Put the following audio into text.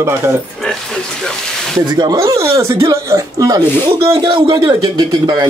Medikaman. Medikaman, se gen lè, m ale, ou gen kèk bagay.